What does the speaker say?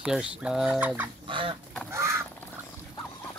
Years nag.